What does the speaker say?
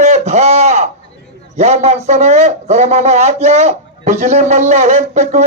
10. या माणसानं जरा मामा आत या. बिजली मल्ल ऑलिम्पिक.